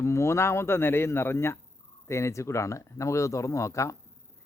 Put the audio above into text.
മൂന്നാമത്തെ നിലയിൽ നിറഞ്ഞ തേനീച്ചക്കൂടാണ്. നമുക്കിത് തുറന്നു നോക്കാം.